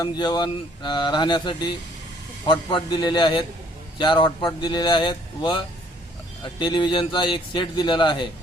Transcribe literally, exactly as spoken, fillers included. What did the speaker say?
जेवण अ, राहण्यासाठी हॉटपॉट दिलेले आहेत, चार हॉटपॉट दिलेले आहेत व टेलिव्हिजनचा एक सेट दिलेला आहे.